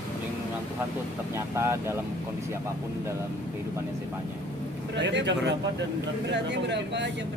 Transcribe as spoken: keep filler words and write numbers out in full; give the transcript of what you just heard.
Perlindungan Tuhan tuh tetap nyata dalam kondisi apapun dalam kehidupannya Zefanya. Beratnya jam berapa dan beratnya berapa, jam?